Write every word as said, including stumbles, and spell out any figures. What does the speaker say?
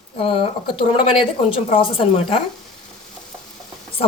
ఒక తురమడం అనేది కొంచెం ప్రాసెస్ అనమాట.